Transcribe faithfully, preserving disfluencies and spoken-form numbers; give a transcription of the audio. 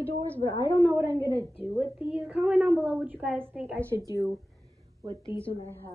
Doors, but I don't know what I'm gonna do with these. Comment down below what you guys think I should do with these when I have.